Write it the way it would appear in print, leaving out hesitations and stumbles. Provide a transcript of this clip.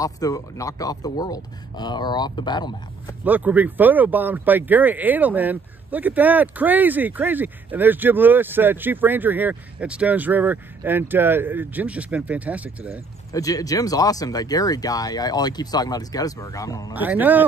Knocked off the world or off the battle map. Look, we're being photobombed by Gary Adelman. Look at that. Crazy, crazy. And there's Jim Lewis, Chief Ranger here at Stones River. And Jim's just been fantastic today. Jim's awesome. That Gary guy, all he keeps talking about is Gettysburg. I don't know. I know.